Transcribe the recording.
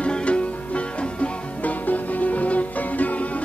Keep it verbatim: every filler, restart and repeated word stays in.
(no speech)